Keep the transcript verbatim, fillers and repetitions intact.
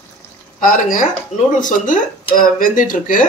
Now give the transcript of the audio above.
பாருங்க, நூடுல்ஸ் வந்து வெந்துட்டு இருக்கு.